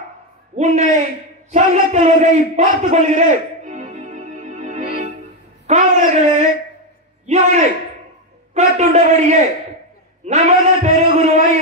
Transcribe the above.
உன்னை சங்கத்தில் ஒரு பார்த்துக் கொள்கிறேன். காவலர்களே, இவனை கட்டுண்டபடியே நமது பெருகுருவாய்.